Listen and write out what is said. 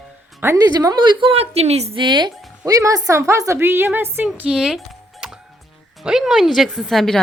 Anneciğim ama uyku vaktimizdi. Uyumazsan fazla büyüyemezsin ki. Oyun mu oynayacaksın sen biraz?